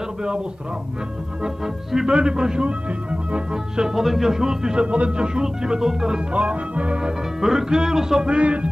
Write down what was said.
Serve a mostrarmi. Si belli prosciutti, se po' denti asciutti, se po' denti asciutti, mi tocca restare. Perché lo sapete?